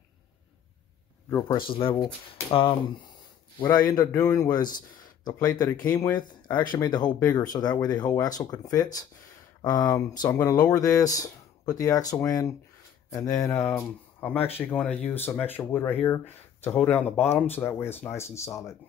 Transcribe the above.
Drill press is level. What I ended up doing was the plate that it came with, I actually made the hole bigger so that way the whole axle can fit. So I'm going to lower this, put the axle in, and then I'm actually going to use some extra wood right here to hold down the bottom so that way it's nice and solid.